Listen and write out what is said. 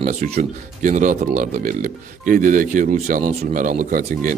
Üçün generatorlar da verilib. Qeyd edək ki, Rusiyanın sülhməramlı kontingenti.